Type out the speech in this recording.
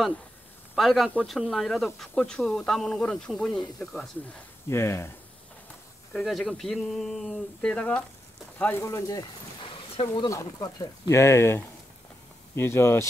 빨간 고추는 아니라도 풋고추 따먹는 거는 충분히 될 것 같습니다. 예. 그러니까 지금 빈 데다가 다 이걸로 이제 새로도 나올 것 같아요. 예, 예. 이 저.